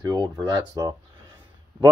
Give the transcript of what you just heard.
Too old for that stuff.